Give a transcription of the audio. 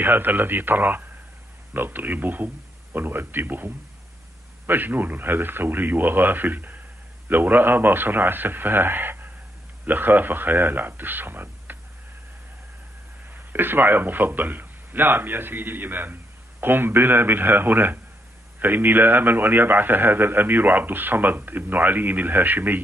هذا الذي تراه؟ نضربهم ونؤدبهم. مجنون هذا الثوري وغافل، لو رأى ما صنع السفاح لخاف خيال عبد الصمد. اسمع يا مفضل. نعم يا سيدي الإمام. قم بنا من ها هنا، فإني لا آمن أن يبعث هذا الأمير عبد الصمد ابن علي الهاشمي.